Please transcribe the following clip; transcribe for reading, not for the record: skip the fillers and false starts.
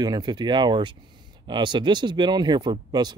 250 hours. So this has been on here for